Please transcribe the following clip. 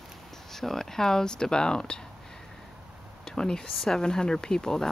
So it housed about 2,700 people. That